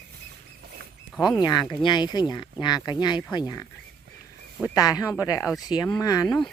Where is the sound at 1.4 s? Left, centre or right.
Centre.